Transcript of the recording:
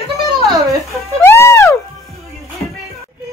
In the middle of it. Woo!